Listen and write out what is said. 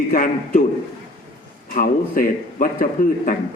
การจุด เผาเศษวัชพืชต่าง